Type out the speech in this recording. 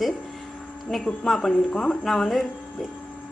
இன்றைக்கி உப்புமா பண்ணியிருக்கோம். நான் வந்து.